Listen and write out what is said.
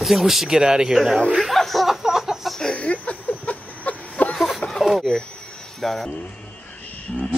I think we should get out of here now. Oh. Here.